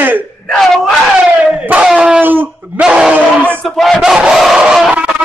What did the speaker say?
No way! Bo knows the no.